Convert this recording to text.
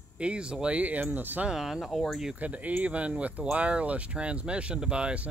easily in the sun, or you could even, with the wireless transmission device